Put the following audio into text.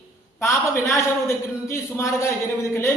పాప వినాశనం దగ్గర నుంచి సుమారుగా 8 కిలోమీటర్లు.